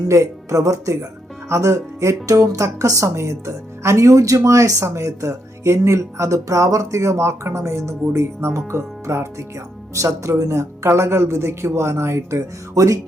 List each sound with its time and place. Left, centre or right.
0.1 s speech: right